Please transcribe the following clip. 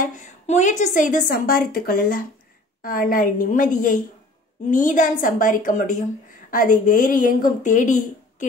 முயற்சி செய்து சம்பாதித்துக் கொள்ளலாம். ஆனால் நிம்மதியை நீதான் சம்பாதிக்க முடியும். அதை வேறு எங்கும் தேடி.